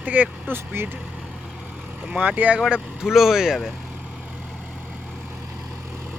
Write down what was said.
থেকে একটু স্পিড, মাটি একবারে ধুলো হয়ে যাবে।